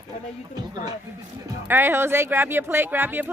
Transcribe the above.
All right, Jose, grab your plate, grab your plate.